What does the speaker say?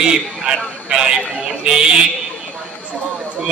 ปอันไกลโพ้นนี้